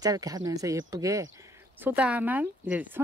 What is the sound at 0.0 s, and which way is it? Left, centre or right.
Speech, centre.